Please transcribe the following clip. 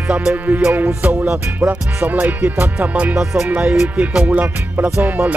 A merry old soul. But some like it hot, man, some like it cold. But some.